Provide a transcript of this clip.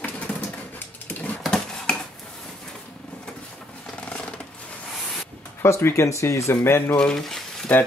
First we can see is a manual that